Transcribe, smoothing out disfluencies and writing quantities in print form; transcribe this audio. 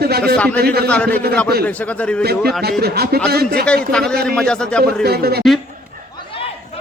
तर सामना एकीकडे चालू आहे, एकीकडे आपण प्रेक्षकांचा रिव्ह्यू घेऊ आणि अजून जे काही चांगली मजा असेल ते आपण रिव्ह्यू घेऊ.